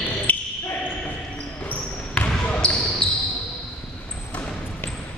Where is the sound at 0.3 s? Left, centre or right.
Left.